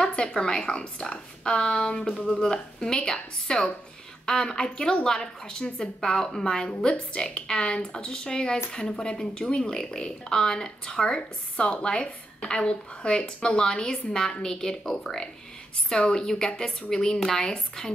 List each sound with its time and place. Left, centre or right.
0.0 s a woman's voice: left
15.9 s a woman's voice: left